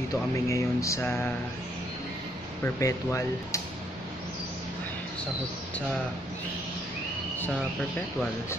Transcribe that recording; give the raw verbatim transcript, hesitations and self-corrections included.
Dito kami ngayon sa Perpetual, sa sa sa Perpetual.